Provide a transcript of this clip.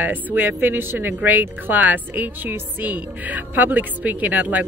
We are finishing a great class, HUC, public speaking at